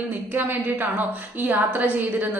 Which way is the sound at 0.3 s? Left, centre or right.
Right.